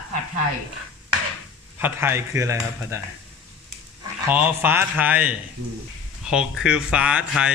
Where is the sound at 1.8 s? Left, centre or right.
Centre.